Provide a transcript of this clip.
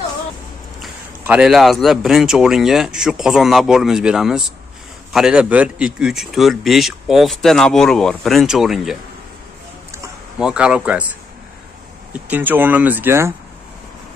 Qaranglar azizlar, birinchi o'ringa shu qozon набор imiz beramiz. Qaranglar, 1 2 3 4 5 6 ta набор i bor birinchi o'ringa. Mo korobkasi. Ikkinchi o'rnimizga.